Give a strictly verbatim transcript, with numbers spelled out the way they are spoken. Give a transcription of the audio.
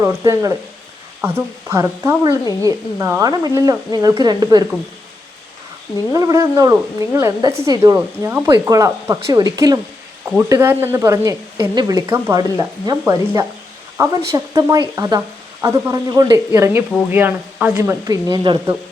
പ്രവർത്തനങ്ങൾ, അതും ഭർത്താവുള്ള നീയെ, നാണമില്ലല്ലോ നിങ്ങൾക്ക് രണ്ടുപേർക്കും. നിങ്ങളിവിടെ നിന്നോളൂ, നിങ്ങൾ എന്താ ചെയ്തോളൂ, ഞാൻ പോയിക്കോളാം. പക്ഷെ ഒരിക്കലും കൂട്ടുകാരനെന്ന് പറഞ്ഞ് എന്നെ വിളിക്കാൻ പാടില്ല, ഞാൻ വരില്ല. അവൻ ശക്തമായി അതാ അത് പറഞ്ഞുകൊണ്ട് ഇറങ്ങി പോവുകയാണ്. അജ്മൽ പിന്നെയും തടുത്തു.